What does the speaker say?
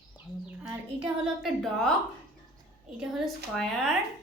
আর এটা হলো একটা ডগ, এটা হলো স্কয়ার।